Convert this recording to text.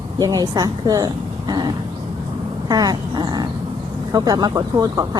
ยังไงซะคือ ถ้า เขากลับมาขอโทษขออภัย